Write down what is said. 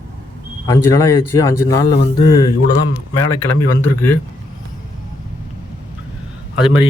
5 நாள் ஆயிடுச்சு. 5 நாளில் வந்து இவ்வளோ தான் மேலே கிளம்பி வந்திருக்கு. அதே மாதிரி.